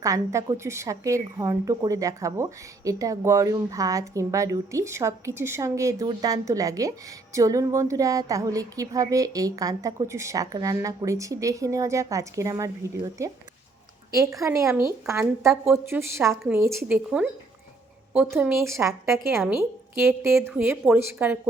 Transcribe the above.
কান্তা কচুর শাকের ঘন্ট করে দেখাবো। এটা গরম ভাত কিংবা রুটি সব কিছুর সঙ্গে দুর্দান্ত লাগে। চলুন বন্ধুরা, তাহলে কিভাবে এই কান্তা কচুর শাক রান্না করেছি দেখে নেওয়া যাক আজকের আমার ভিডিওতে। এখানে আমি কান্তা কচুর শাক নিয়েছি। দেখুন, প্রথমে শাকটাকে আমি কেটে ধুয়ে পরিষ্কার।